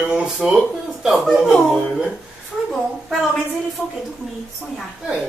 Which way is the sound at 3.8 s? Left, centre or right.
Left.